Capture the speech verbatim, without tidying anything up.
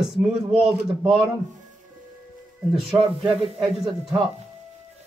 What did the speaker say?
The smooth walls at the bottom and the sharp jagged edges at the top.